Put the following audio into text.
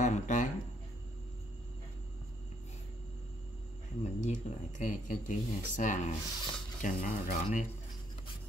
Trái. Mình viết lại cái chữ này sang cho nó rõ nét.